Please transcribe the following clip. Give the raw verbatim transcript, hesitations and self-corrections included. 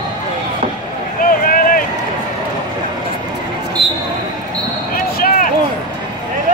Go, Riley. Good shot.